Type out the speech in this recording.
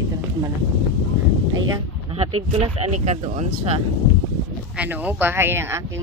Ito na naman ako. Ayan, nahatid ko na si Anika doon sa ano, bahay ng aking